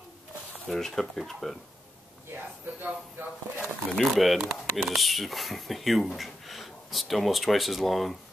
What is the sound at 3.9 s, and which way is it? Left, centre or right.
Speech, centre.